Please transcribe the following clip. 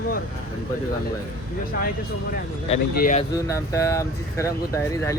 गणपती चांगला आहे. तुझ्या शाळेच्या समोर आहे आम्ही. कारण की अजून आमची खरं तयारी झाली.